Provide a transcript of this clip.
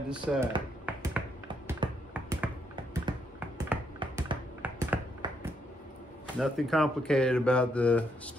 To side. Nothing complicated about the